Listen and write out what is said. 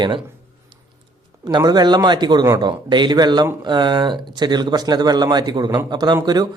നമ്മൾ വെള്ളം മാറ്റി കൊടുക്കണം കേട്ടോ. ഡെയിലി വെള്ളം ചെടികൾക്ക് പ്രശ്നമില്ലാത്ത വെള്ളം മാറ്റി കൊടുക്കണം. അപ്പോൾ നമുക്കൊരു